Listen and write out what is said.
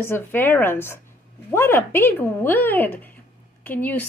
Perseverance. What a big word! Can you